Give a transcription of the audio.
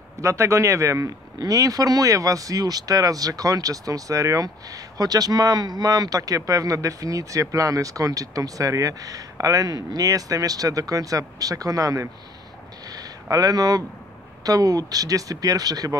Dlatego nie wiem, nie informuję was już teraz, że kończę z tą serią, chociaż mam takie pewne definicje, plany skończyć tą serię, ale nie jestem jeszcze do końca przekonany. Ale no, to był 31 chyba.